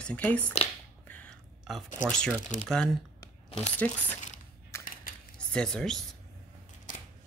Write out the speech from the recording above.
Just in case. Of course, your glue gun, glue sticks, scissors.